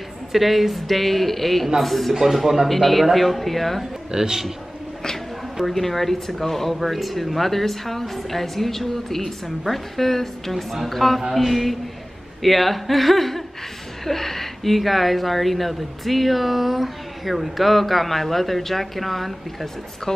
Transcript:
Today's day 8 in Ethiopia. እሺ። We're getting ready to go over to Mother's house as usual to eat some breakfast, drink some coffee. Yeah. You guys already know the deal. Here we go. Got my leather jacket on because it's cold.